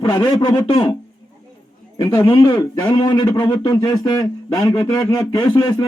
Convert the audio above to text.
ఇప్పుడు అదే ప్రభుత్వం, ఇంతకుముందు జగన్మోహన్ రెడ్డి ప్రభుత్వం చేస్తే దానికి వ్యతిరేకంగా కేసులు వేసిన.